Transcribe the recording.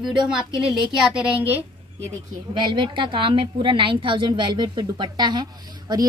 Video हम आपके लिए लेके आते रहेंगे। ये देखिए वेलवेट का काम है, पूरा 9000 वेलवेट पे दुपट्टा है। और ये।